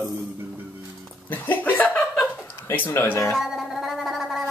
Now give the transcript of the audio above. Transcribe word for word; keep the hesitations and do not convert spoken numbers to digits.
Make some noise, Aaron.